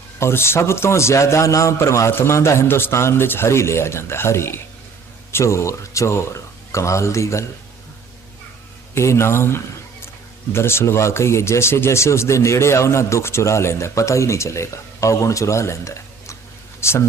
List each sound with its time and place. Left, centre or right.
0.2 s speech: left
9.0 s speech: left